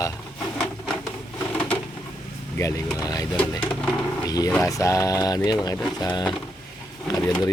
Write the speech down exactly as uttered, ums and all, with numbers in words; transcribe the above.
Galing mga idol eh. Bihira sa ano yan mga idol, sa karyador.